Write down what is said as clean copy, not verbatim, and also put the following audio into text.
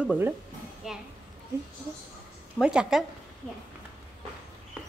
Bự lắm. Dạ. Mới chặt á. Dạ.